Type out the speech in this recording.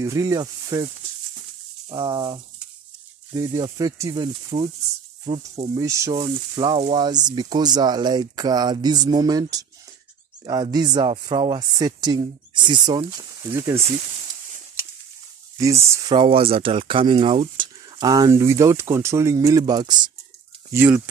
Really affect they affect even fruits, fruit formation, flowers, because like this moment, these are flower setting season. As you can see, these flowers that are coming out, and without controlling mealybugs, you'll